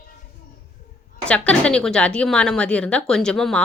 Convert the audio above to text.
சர்க்கரை தண்ணி கொஞ்சம் அதிகமான மாதிரி இருந்தால் கொஞ்சமாக.